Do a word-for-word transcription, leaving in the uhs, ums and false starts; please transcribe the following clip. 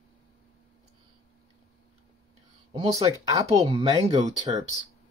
Almost like apple mango terps.